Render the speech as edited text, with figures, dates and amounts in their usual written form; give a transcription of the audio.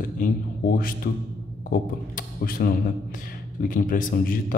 Em rosto, opa, rosto não, né? Clique em impressão digital.